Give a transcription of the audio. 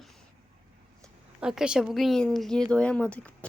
Arkadaşlar, bugün yenilgiye doyamadık.